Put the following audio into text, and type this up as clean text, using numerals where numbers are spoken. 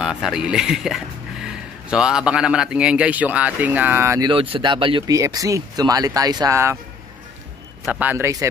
Sarili. So abangan naman natin ngayon guys yung ating niload sa WPFC. Sumali tayo sa fundraise.